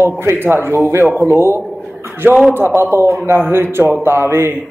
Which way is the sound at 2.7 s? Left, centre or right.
Right.